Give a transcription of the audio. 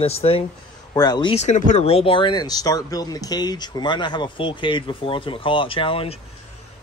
This thing. We're at least going to put a roll bar in it and start building the cage. We might not have a full cage before Ultimate Callout Challenge.